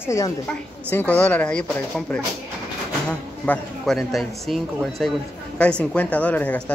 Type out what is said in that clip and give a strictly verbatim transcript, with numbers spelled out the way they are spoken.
¿De dónde? cinco dólares ahí para que compre. Ajá, va, cuarenta y cinco, cuarenta y seis, cuarenta y seis, casi cincuenta dólares gastar.